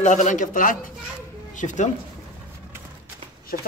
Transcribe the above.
هذا الآن كيف طلعت؟ شفتم؟